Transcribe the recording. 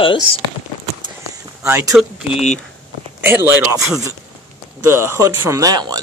I took the headlight off of the hood from that one.